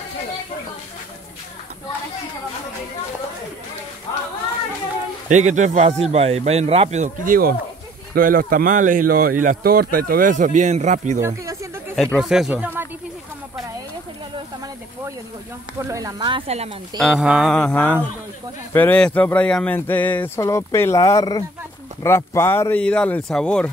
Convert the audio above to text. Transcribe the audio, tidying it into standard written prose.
Sí, que esto es fácil, va bien rápido. Aquí digo, lo de los tamales y las tortas y todo eso, bien rápido. Lo que yo siento que sería un poquito más difícil como para ellos sería lo de los tamales de pollo, digo yo, por lo de la masa, la manteca, el caldo y cosas así. Pero esto prácticamente es solo pelar, raspar y darle el sabor.